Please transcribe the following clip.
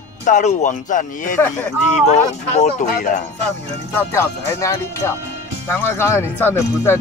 大陆网站，伊个字无对啦。唱你的，你照调子，哎，哪里跳？难怪刚才你唱的不在。